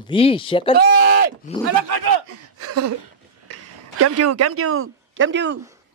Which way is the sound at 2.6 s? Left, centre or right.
Right.